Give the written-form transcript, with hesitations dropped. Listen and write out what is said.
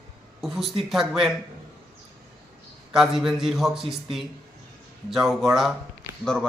উপস্থিত থাকবেন কাজী বেনজির হক চিশতি, জাউগড়া দরবার।